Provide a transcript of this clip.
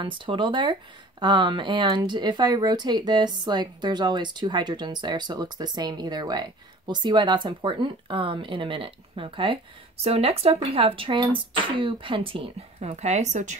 Total there. And if I rotate this, like there's always two hydrogens there, so it looks the same either way. We'll see why that's important in a minute, okay? So next up we have trans-2-pentene, okay? So